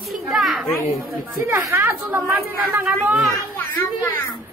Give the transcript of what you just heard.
Thik da? Chini ha chwngno manina nangano. Chini.